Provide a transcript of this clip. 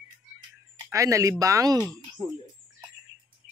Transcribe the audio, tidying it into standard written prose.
Ay, nalibang.